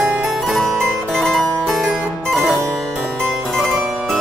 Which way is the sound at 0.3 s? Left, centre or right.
Centre.